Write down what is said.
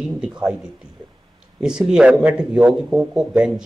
दिखाई देती है। इसलिए एरोमेटिक यौगिकों को